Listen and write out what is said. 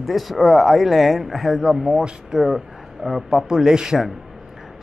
This island has the most population.